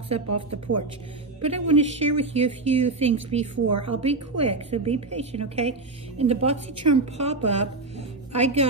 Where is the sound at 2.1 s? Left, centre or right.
Centre.